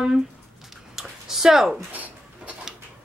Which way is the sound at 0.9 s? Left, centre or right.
Centre.